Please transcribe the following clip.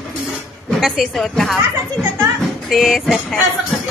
Kasi suot kahapon. Si Sir.